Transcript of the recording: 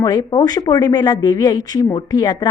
पौष पौर्णिमेला देवी आईची मोठी यात्रा.